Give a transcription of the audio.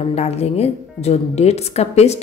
हम डाल देंगे जो डेट्स का पेस्ट।